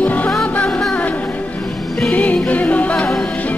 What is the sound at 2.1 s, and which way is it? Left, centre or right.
Music, left.